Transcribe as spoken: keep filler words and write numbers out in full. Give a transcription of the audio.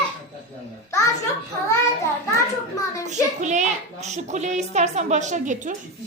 Daha çok para eder. Daha çok manevi. Şu kuleyi, şu kuleyi istersen başa götür.